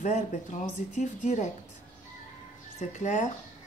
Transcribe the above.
Verbe transitif direct. C'est clair?